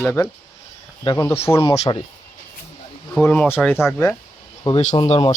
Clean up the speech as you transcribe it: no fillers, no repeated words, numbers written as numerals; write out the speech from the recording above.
Available. এটা কিন্তু ফুল মশারি, ফুল মশারি থাকবে, খুবই সুন্দর।